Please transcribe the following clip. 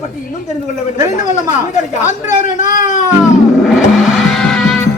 பற்றி இன்னும் தெரிந்து கொள்ள வேண்டும். தெரிந்து கொள்ளுமா? அன்றொரு நாள்.